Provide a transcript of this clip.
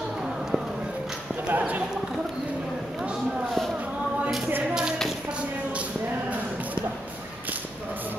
دابا عاوتاني.